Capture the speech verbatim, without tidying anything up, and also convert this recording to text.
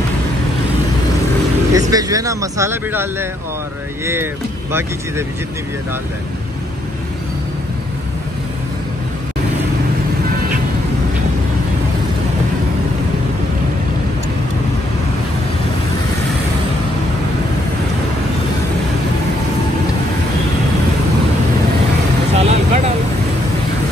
इस पे जो है ना मसाला भी डाल दें और ये बाकी चीज़ें भी जितनी भी है डाल दें। मसाला हल्का डालना।